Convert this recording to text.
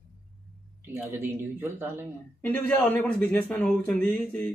ଠିକ୍। ଆଉ ଯଦି ଇଣ୍ଡିଭିଜୁଆଲ ତାହେଲେ? ଇଣ୍ଡିଭିଜୁଆଲ ଅନ୍ୟ କୌଣସି ବିଜନେସମ୍ୟାନ୍ ହେଉଛନ୍ତି।